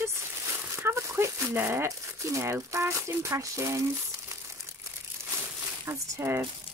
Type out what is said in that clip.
Just have a quick look, you know, first impressions as to